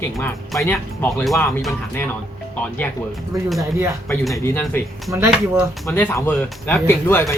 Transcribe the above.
ก่งมาก ใบเนี้ยบอกเลยว่ามีปัญหาแน่นอนตอนแยก ver ไปอยู่ไหนดีอะ ไปอยู่ไหนดีนั่นสิ มันได้กี่ ver มันได้3 ver แล้วเก่งด้วยใบ